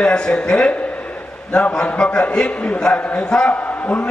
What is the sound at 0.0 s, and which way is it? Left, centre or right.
A man's voice, centre.